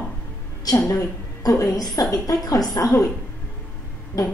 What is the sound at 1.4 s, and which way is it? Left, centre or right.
A woman's voice, left.